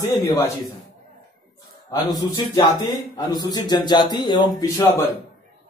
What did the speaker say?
से निर्वाचित हैं। अनुसूचित जाति, अनुसूचित जनजाति एवं पिछड़ा वर्ग।